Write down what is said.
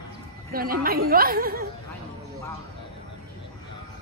Đồ này mạnh quá.